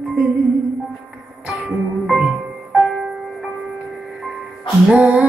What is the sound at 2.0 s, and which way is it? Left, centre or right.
Music, centre.